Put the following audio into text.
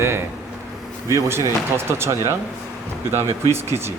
위에 보시는 이 더스터천이랑 그 다음에 V-squeegee.